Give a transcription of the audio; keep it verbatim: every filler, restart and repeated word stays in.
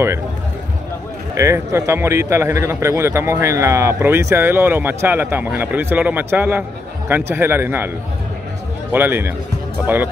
A ver. Esto estamos ahorita, la gente que nos pregunta, estamos en la provincia del Oro, Machala, estamos en la provincia del Oro, Machala, Canchas del Arenal. Por la línea. Para